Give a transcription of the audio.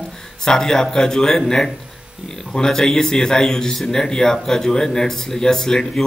साथ ही आपका जो है नेट होना चाहिए, CSI UGC net या आपका जो है नेट या स्लेट भी।